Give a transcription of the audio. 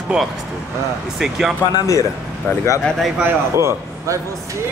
Boxster. Ah. Esse aqui é uma Panamera, tá ligado? É, daí vai, ó. Vai você.